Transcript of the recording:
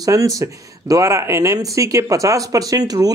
द्वारा एनएमसी के 50% रूल।